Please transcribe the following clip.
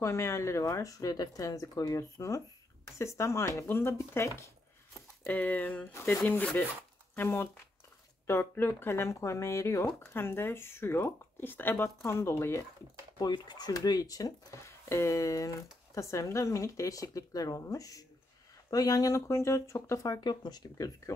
Koyma yerleri var. Şuraya defterinizi koyuyorsunuz. Sistem aynı. Bunda bir tek dediğim gibi hem o dörtlü kalem koyma yeri yok, hem de şu yok. İşte ebattan dolayı boyut küçüldüğü için tasarımda minik değişiklikler olmuş. Böyle yan yana koyunca çok da fark yokmuş gibi gözüküyor.